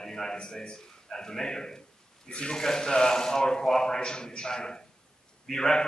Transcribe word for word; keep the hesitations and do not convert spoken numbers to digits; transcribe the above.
The United States and to NATO. If you look at uh, our cooperation with China, we represent